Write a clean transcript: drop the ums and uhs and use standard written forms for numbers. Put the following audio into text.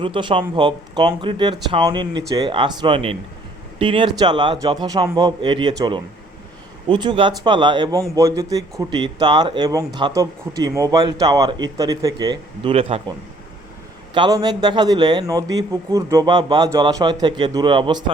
দ্রুত সম্ভব কংক্রিটের ছাউনির নিচে আশ্রয় নিন। টিনের চালা যথাসম্ভব এড়িয়ে চলুন। উঁচু গাছপালা এবং বৈদ্যুতিক খুঁটি, তার এবং ধাতব খুঁটি, মোবাইল টাওয়ার ইত্যাদি থেকে দূরে থাকুন। কালো মেঘ দেখা দিলে নদী, পুকুর, ডোবা বা জলাশয় থেকে দূরে অবস্থান।